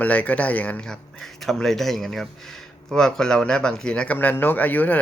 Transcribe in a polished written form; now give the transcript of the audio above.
อะไรก็ได้อย่างนั้นครับทำอะไรได้อย่างนั้นครับ เพราะว่าคนเรานะบางทีนะกำนันนกอายุเท่าไหร่